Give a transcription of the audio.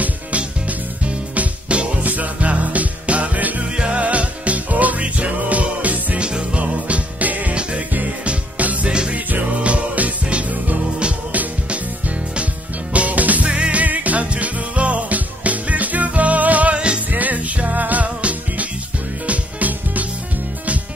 Hosanna, hallelujah. Oh, rejoice in the Lord. And again, I say rejoice in the Lord. Oh, sing unto the Lord. Lift your voice and shout his praise.